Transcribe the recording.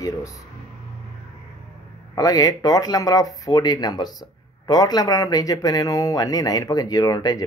Zeros. అలాగే total number of 4 digit numbers. Total number అన్నప్పుడు ఏం చెప్పాను నేను? అన్నీ 9 పక్కన 0 ఉంటాయని చెప్పాను.